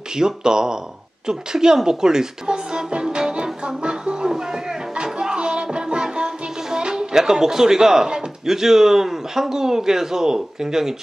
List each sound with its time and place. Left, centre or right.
0.1 s speech: centre
1.2 s music: centre